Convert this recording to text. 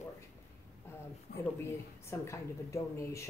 It'll be some kind of a donation.